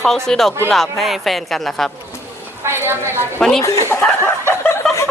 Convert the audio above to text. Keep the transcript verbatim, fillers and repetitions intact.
เขาซื้อดอกกุหลาบให้แฟนกันนะครับ วันนี้